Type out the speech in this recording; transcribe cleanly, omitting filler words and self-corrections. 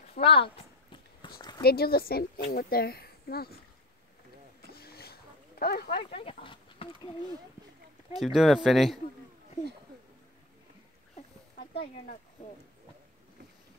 Frogs. They do the same thing with their mouth. Keep doing it, Finny. I thought you're not cool.